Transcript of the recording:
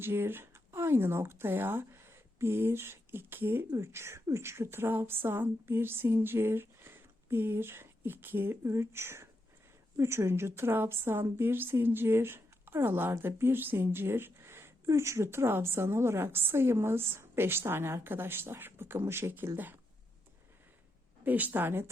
Zincir, aynı noktaya 1 2 3, üçlü trabzan, bir zincir, 1 2 3, üçüncü trabzan, bir zincir, aralarda bir zincir, üçlü trabzan olarak sayımız 5 tane arkadaşlar. Bakın bu şekilde 5 tane.